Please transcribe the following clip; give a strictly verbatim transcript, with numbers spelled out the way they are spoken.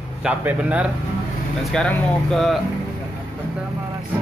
Capek benar. Dan sekarang mau ke